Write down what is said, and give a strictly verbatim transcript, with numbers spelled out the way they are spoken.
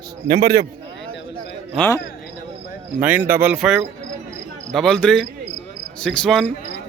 Number చెప్పు. Nine double five double three six one.